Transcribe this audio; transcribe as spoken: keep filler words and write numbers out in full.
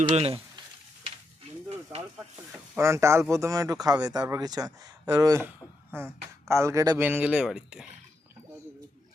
উঠোনে। ওরা টাল প্রথমে একটু খাবে, তারপর কিছু হয়। এবার ওই হ্যাঁ, কালকে এটা বেন গেলে বাড়িতে।